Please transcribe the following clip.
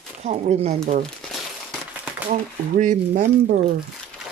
Can't remember. Can't remember.